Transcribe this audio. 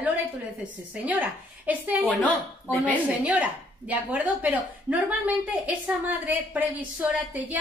Valora y tú le dices: sí, señora, este año O no, o no, señora, ¿de acuerdo? Pero normalmente esa madre previsora te llama.